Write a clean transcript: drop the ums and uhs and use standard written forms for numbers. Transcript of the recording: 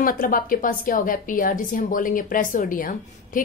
मतलब आपके पास क्या हो गया PR, जिसे हम बोलेंगे प्रेसोडियम, ठीक।